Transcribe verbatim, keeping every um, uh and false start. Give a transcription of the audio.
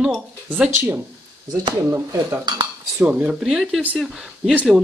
Но зачем? Зачем нам это все мероприятие все, если у